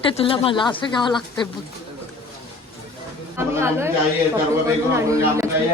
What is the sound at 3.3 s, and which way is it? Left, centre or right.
A man's voice, centre.